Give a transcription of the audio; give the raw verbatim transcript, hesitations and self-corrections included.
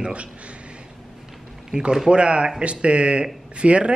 Incorpora este cierre.